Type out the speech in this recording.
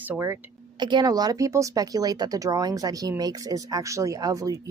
Sort. Again, a lot of people speculate that the drawings that he makes is actually of